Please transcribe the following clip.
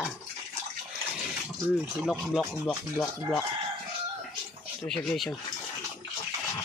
Block, block, block, block, block. Ito siya, guys, oh.